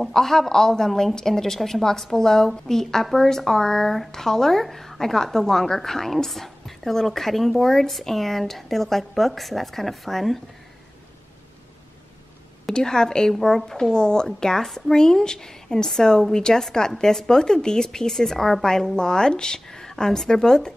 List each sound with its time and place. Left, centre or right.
0.1 s a woman's voice: centre
12.7 s a woman's voice: centre
13.3 s a woman's voice: centre